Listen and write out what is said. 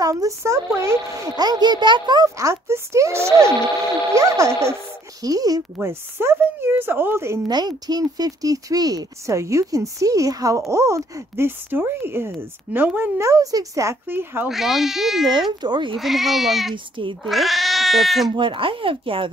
On the subway and get back off at the station. Yes. He was 7 years old in 1953, so you can see how old this story is. No one knows exactly how long he lived or even how long he stayed there, but from what I have gathered,